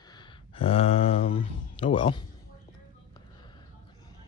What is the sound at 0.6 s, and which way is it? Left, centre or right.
Speech, centre.